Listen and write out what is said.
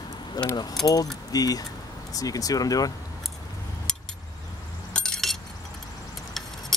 Then I'm going to hold the, so you can see what I'm doing.